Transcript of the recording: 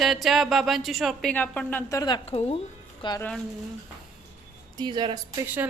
त्याच्या बाबांची शॉपिंग आपण नंतर दाखवू, कारण ती जरा स्पेशल.